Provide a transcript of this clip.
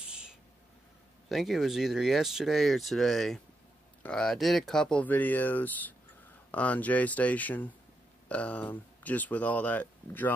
I think it was either yesterday or today. I did a couple videos on Jaystation, just with all that